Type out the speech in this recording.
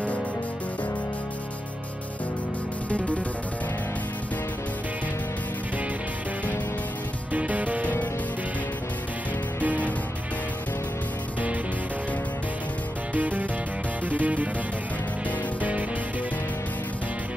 (no speech)